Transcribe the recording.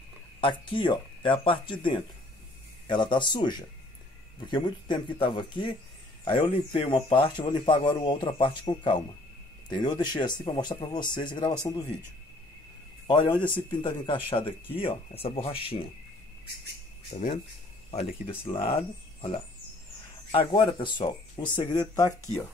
Aqui, ó, é a parte de dentro. Ela tá suja, porque muito tempo que tava aqui, aí eu limpei uma parte, eu vou limpar agora a outra parte com calma. Entendeu? Eu deixei assim para mostrar para vocês a gravação do vídeo. Olha onde esse pino estava encaixado aqui, ó, essa borrachinha. Tá vendo? Olha aqui desse lado, olha lá. Agora, pessoal, o segredo tá aqui, ó.